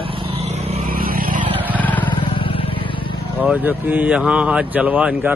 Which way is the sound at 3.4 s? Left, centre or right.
Centre.